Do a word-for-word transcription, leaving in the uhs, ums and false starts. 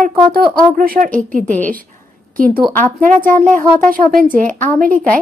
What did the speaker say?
কত অগ্রসর একটি দেশ, কিন্তু আপনারা জানলে হতাশ হবেন যে আমেরিকায়।